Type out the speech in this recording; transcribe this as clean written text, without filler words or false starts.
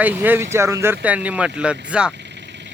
हे विचारून जर त्यांनी म्हटलं जा.